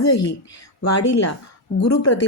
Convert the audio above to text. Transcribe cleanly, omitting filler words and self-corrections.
आजही वाडीला गुरुप्रति.